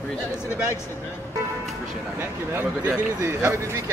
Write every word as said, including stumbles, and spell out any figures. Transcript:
Appreciate It's in the bag, man. Appreciate that. Thank you, man. Take Have a good day. it easy. Have a good weekend.